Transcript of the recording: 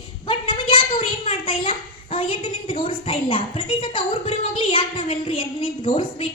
But ನಮಗೆ ಯಾಕೆ ಅವ್ರು ಏನ್ ಮಾಡ್ತಾ ಇಲ್ಲ, ಎದ್ದು ನಿಂತು ಗೌರವಿಸ್ತಾ ಇಲ್ಲ? ಪ್ರತಿ ಸತ ಅವ್ರು ಬರುವಾಗಲೇ ಯಾಕೆ ನಾವೆಲ್ಲರೂ ಎದ್ದು ನಿಂತು ಗೌರವಿಸ್ಬೇಕು?